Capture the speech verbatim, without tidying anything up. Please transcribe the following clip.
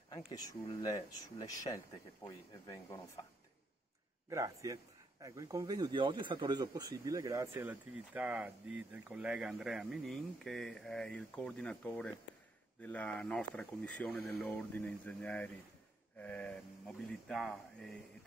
Anche sulle, sulle scelte che poi vengono fatte. Grazie. Ecco, il convegno di oggi è stato reso possibile grazie all'attività di, del collega Andrea Menin, che è il coordinatore della nostra Commissione dell'Ordine Ingegneri eh, Mobilità e, e